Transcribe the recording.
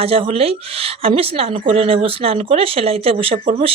ভাজা হলেই আমি স্নান করে নেব। স্নান করে সেলাইতে বসে পড়বো।